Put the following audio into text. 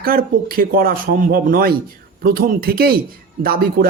একার পক্ষে করা সম্ভব নয়, প্রথম থেকেই দাবি করে।